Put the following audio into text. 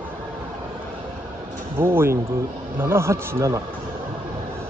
ボーイング787。